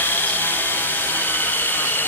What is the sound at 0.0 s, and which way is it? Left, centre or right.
Helicopter, left.